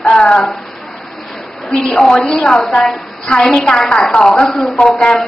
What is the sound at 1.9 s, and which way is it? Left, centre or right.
A woman's voice, centre.